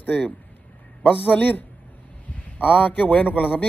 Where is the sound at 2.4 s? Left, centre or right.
Left.